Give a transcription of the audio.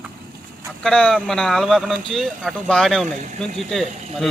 అక్కడ మన ఆలువాక నుంచి అటు బాగానే ఉన్నాయి, ఇటు నుంచి ఇటే మరి.